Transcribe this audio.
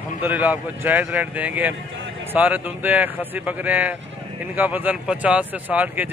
अल्हम्दुलिल्लाह आपको जायज़ रेट देंगे। सारे दुंदे हैं, खसी बकरे हैं, इनका वज़न 50 से 60 kg।